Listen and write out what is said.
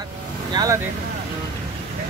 Nyala deh.